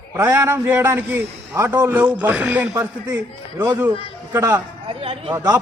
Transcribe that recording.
ప్రయాణం చేయడానికి ఆటోలు లేవు, బస్సులు లేని పరిస్థితి ఈరోజు ఇక్కడ.